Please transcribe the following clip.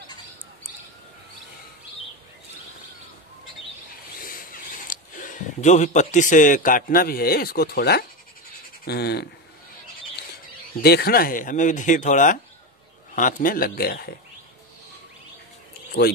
जो भी पत्ती से काटना भी है इसको थोड़ा देखना है, हमें भी थोड़ा हाथ में लग गया है। कोई।